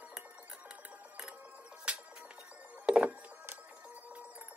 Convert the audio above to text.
(no speech)